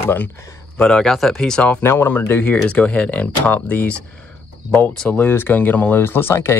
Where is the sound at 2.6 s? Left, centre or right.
Left.